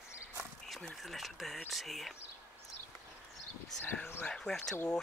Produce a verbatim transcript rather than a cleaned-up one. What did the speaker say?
He's moved the little birds here. So uh, we had to water.